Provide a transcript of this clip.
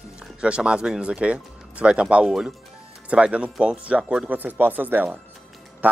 A gente vai chamar as meninas aqui. Você vai tampar o olho. Você vai dando pontos de acordo com as respostas dela. Tá?